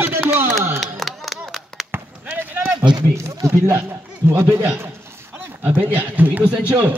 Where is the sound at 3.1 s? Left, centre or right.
Right.